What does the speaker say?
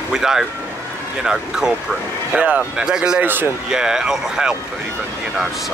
Without, you know, corporate help. Yeah, regulation. Yeah, or help even, you know. So.